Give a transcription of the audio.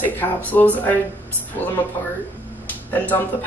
Capsules, I just pull them apart and dump the